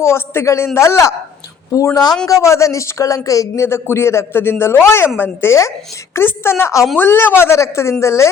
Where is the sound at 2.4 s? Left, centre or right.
Left.